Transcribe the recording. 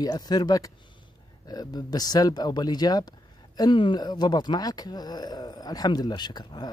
يأثر بك بالسلب أو بالإيجاب. إن ضبط معك الحمد لله الشكر.